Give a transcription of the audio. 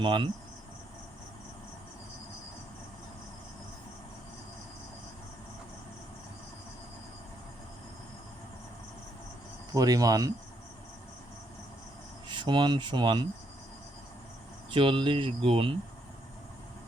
পরিমাণ সমান সমান 40 গুণ।